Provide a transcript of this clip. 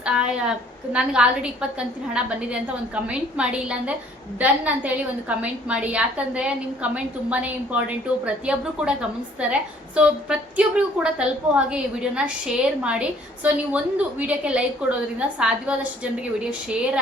ನನಗೆ ಆಲ್ರೆಡಿ 20 ಕಂತಿನ ಹಣ ಬಂದಿದೆ ಅಂತ ಒಂದು ಕಮೆಂಟ್ ಮಾಡಿ, ಇಲ್ಲಾಂದರೆ ಡನ್ ಅಂತ ಹೇಳಿ ಒಂದು ಕಮೆಂಟ್ ಮಾಡಿ. ಯಾಕಂದರೆ ನಿಮ್ಮ ಕಮೆಂಟ್ ತುಂಬಾ ಇಂಪಾರ್ಟೆಂಟು, ಪ್ರತಿಯೊಬ್ಬರು ಕೂಡ ಗಮನಿಸ್ತಾರೆ. ಸೊ ಪ್ರತಿಯೊಬ್ಬರಿಗೂ ಕೂಡ ತಲುಪೋ ಹಾಗೆ ಈ ವಿಡಿಯೋನ ಶೇರ್ ಮಾಡಿ. ಸೊ ನೀವು ಒಂದು ವಿಡಿಯೋಕ್ಕೆ ಲೈಕ್ ಕೊಡೋದ್ರಿಂದ ಸಾಧ್ಯವಾದಷ್ಟು ಜನರಿಗೆ ವಿಡಿಯೋ ಶೇರ್.